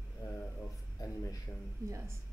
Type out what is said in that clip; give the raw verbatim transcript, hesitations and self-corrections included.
Uh, of animation. Yes.